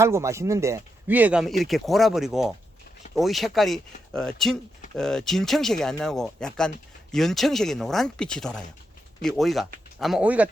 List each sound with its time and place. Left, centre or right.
0.0 s speech: centre